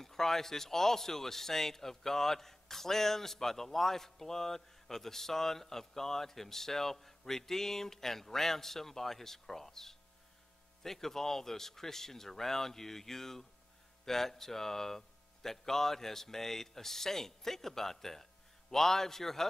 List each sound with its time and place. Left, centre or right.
0.0 s a man's voice: centre